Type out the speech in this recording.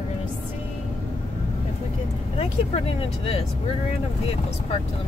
We're gonna see if we can, and I keep running into this weird random vehicles parked in the